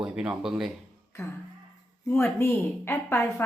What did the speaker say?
ให้พี่น้องเบิ่งเลย ค่ะ งวดนี้แอดปลายฟ้า